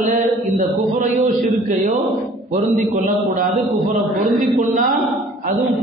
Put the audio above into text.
இந்த குஃபரையோ ஷிர்கையோ பொருந்தி கொள்ளக்கூடாது. குஃபரை பொருந்தி கொண்டால் அதுவும்.